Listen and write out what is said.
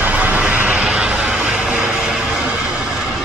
(no speech)